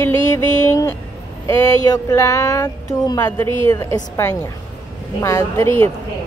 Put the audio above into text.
Leaving Eyocla to Madrid, España. Madrid.